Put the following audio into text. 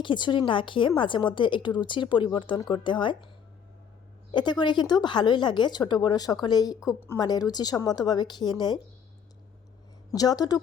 খিচুড়ি না খেয়ে মাঝে মধ্যে একটু রুচির পরিবর্তন করতে হয়, এতে করে কিন্তু ভালোই লাগে। ছোট বড় সকলেই খুব মানে রুচিসম্মতভাবে খেয়ে নেয়। যতটুকু।